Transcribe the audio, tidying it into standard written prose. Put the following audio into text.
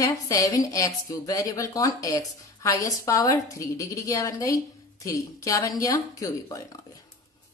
है 7x cube, variable कौन? X, highest power 3, degree क्या बन गई? 3, क्या बन गया? Cubic polynomial.